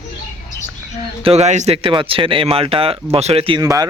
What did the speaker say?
তো গাইস দেখতে পাচ্ছেন এই মালটা বছরে তিনবার।